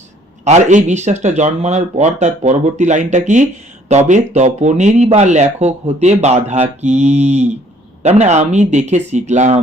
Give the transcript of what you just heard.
আর এই বিশ্বাসটা জন্মানোর পর তার পরবর্তী লাইনটা কি? তবে তপনেরই বা লেখক হতে বাধা কি? তার মানে আমি দেখে শিখলাম।